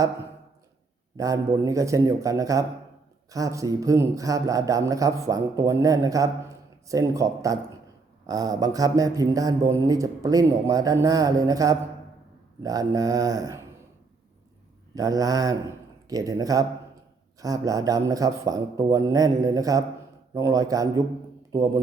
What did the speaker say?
ด้านบนนี่ก็เช่นเดียวกันนะครับคราบสีผึ้งคราบลาดำนะครับ ฝังตัวแน่นนะครับ เส้นขอบตัด บังคับแม่พิมพ์ด้านบนนี่จะปลิ้นออกมาด้านหน้าเลยนะครับ ด้านหน้า ด้านล่างเกตเห็นนะครับคราบลาดำนะครับ ฝังตัวแน่นเลยนะครับร่องรอยการยุบตัวบน